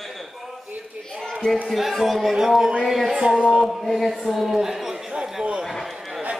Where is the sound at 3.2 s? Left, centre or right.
Right.